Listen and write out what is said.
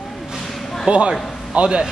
Go hard, all day.